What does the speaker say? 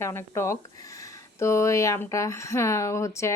অনেক টক। তো এই আমটা হচ্ছে।